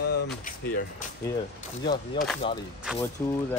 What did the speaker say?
Here. Here. 你要去哪里？我住在。